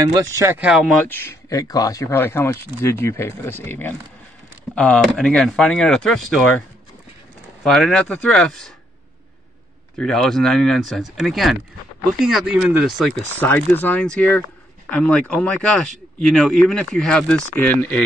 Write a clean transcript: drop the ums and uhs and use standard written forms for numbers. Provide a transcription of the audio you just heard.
And let's check how much it costs. You're probably like, how much did you pay for this, Avian? And again, finding it at a thrift store, finding it at the thrift, $3.99. And again, looking at even this, like the side designs here, I'm like, oh my gosh, you know, even if you have this in a